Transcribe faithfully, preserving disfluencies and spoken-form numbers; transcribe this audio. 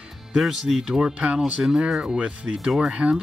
There's the door panels in there with the door handle.